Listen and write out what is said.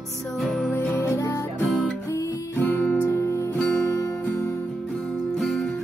So.